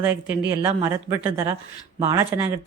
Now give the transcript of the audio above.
ತಿಂಡಿ ಎಲ್ಲ ಮರೆತು ಬಿಟ್ಟಿದ್ದಾರೆ. ಭಾಳ ಚೆನ್ನಾಗಿರ್ತದೆ.